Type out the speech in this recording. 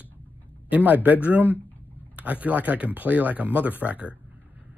In my bedroom, I feel like I can play like a motherfracker.